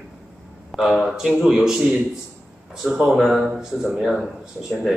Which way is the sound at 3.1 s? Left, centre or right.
Centre.